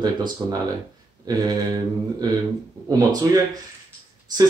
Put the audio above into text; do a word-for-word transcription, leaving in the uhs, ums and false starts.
Doskonale umocuje.